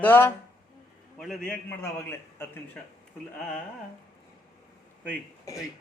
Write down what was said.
ಒಳ್ಳೆ ರಿಯಾಕ್ಟ್ ಮಾಡ್ದ ಅವಾಗಲೇ 10 ನಿಮಿಷ ಫುಲ್. ಆ I I.